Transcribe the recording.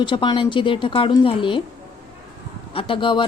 पानांची देठ काढून झाली आहे. आता गवार.